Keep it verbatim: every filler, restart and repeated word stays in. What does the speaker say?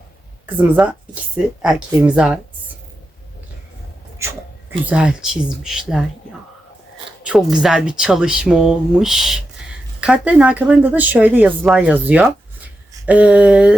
Kızımıza, ikisi erkeğimize ait. Çok güzel çizmişler ya. Çok güzel bir çalışma olmuş. Kartların arkalarında da şöyle yazılar yazıyor. Ee,